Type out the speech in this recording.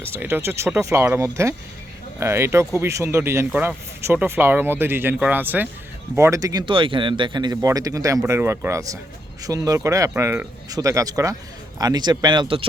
এটা হচ্ছে ছোট ফ্লাওয়ারের মধ্যে, এটাও খুবই সুন্দর ডিজাইন করা, ছোট ফ্লাওয়ারের মধ্যে ডিজাইন করা আছে। বডিতে কিন্তু এখানে দেখেন, এই যে বডিতে কিন্তু এমব্রয়ডারি ওয়ার্ক করা আছে, সুন্দর করে আপনার সুতা কাজ করা। আর নিচের প্যানেল তো।